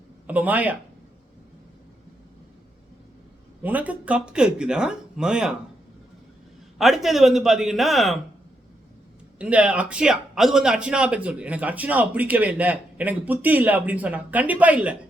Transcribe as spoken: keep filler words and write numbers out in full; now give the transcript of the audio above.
அப்ப மாயா உனக்கு கப் கேக்குதா மாயா? அடுத்தது வந்து பாத்தீங்கன்னா இந்த அக்ஷயா, அது வந்து அர்ச்சனாவை பத்தி சொல்லுது, எனக்கு அர்ச்சனாவை பிடிக்கவே இல்லை, எனக்கு புத்தி இல்லை அப்படின்னு சொன்னா கண்டிப்பா இல்லை.